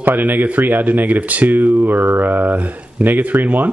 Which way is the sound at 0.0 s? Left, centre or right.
Right.